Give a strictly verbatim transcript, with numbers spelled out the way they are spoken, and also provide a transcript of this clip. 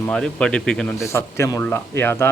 പഠിപ്പിക്കുന്നുണ്ട്. സത്യമുള്ള യഥാ.